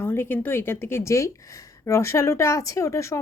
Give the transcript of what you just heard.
তাহলে কিন্তু এটা থেকে যেই রসালোটা আছে ওটা।